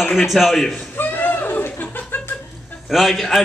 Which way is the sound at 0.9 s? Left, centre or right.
Left.